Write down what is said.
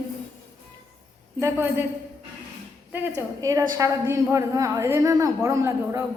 দেখো এদের, দেখেছো? এরা সারাদিন ভর, এদের না না গরম লাগে, ওরা।